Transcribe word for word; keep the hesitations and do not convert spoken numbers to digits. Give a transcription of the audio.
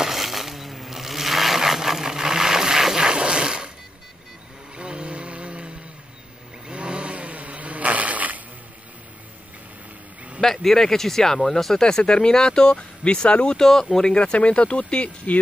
Beh, direi che ci siamo, il nostro test è terminato, vi saluto, un ringraziamento a tutti.